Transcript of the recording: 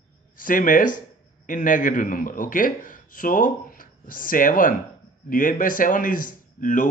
same as in negative number. Okay, so 7 divided by 7 is lower.